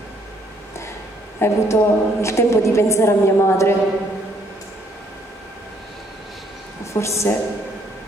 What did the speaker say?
Hai avuto il tempo di pensare a mia madre. O forse.